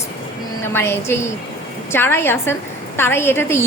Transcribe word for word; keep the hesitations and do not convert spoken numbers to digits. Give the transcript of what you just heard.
মানে যেই যারাই আছেন তারাই এটাতে।